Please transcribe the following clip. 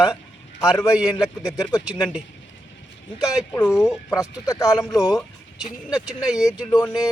60 ఏళ్ళకు దగ్గరకు వచ్చిందండి. ఇంకా ఇప్పుడు ప్రస్తుత కాలంలో చిన్న చిన్న ఏజ్లోనే.